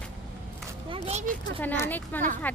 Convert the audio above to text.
এখানে অনেক মানুষ।